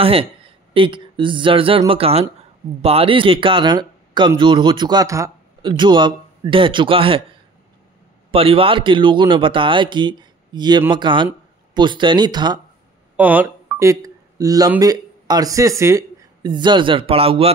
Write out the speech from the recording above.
है। एक जर्जर मकान बारिश के कारण कमजोर हो चुका था, जो अब ढह चुका है। परिवार के लोगों ने बताया कि ये मकान पुश्तैनी था और एक लंबे अरसे से जर्जर पड़ा हुआ।